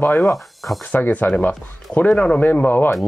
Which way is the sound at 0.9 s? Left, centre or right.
Left.